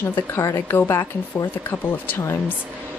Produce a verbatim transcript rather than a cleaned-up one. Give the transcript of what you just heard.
Of the card, I go back and forth a couple of times.